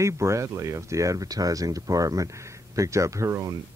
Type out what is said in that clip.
Bradley of the advertising department picked up her own